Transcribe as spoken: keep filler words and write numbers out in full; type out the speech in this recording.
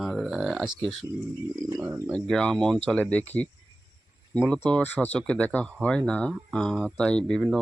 আজকে গ্রাম অঞ্চলে দেখি। মূলত স্বচক্ষে দেখা হয় না, তাই বিভিন্ন।